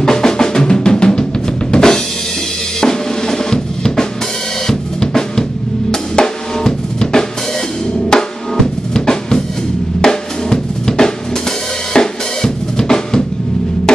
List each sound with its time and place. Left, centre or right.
0.0 s drum: left
1.7 s drum kit: left
8.1 s drum: left
11.9 s drum kit: left
13.9 s music: left